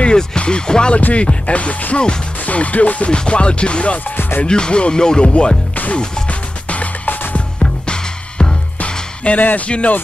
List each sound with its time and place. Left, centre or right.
0.0 s music: centre
6.7 s music: left